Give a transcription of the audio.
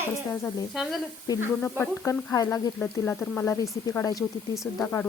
तयार झाले. छान झालं. पिल्लूनं पटकन खायला घेतलं तिला, तर मला रेसिपी काढायची होती, ती सुद्धा काढून.